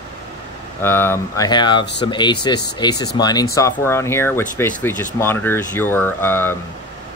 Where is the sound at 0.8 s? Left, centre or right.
Centre.